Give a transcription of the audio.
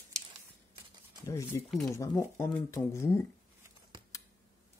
Là, je découvre vraiment en même temps que vous.